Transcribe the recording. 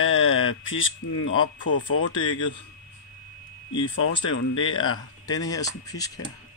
Pisken op på fordækket i forstævnen, det er denne her sådan pisk her.